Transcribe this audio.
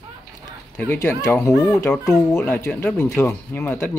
Thì cái chuyện chó hú, chó tru là chuyện rất bình thường, nhưng mà tất nhiên.